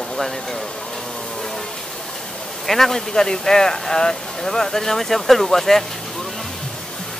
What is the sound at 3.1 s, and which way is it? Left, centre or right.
Speech, left.